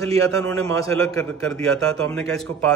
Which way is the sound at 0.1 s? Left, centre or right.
Centre.